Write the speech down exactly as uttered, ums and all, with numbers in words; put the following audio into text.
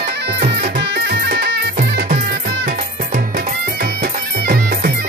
(no speech)